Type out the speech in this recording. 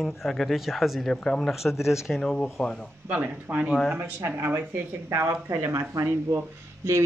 ئەگەر یەکی حەزی لێ بکە ئەم نەخشە درێژکەینەوە بۆ خوارەوە. بەڵێ ئەتوانین، ئەمەش هەر ئاوای یەکێک داوا بکە لە ماتوانین بۆ لێوی.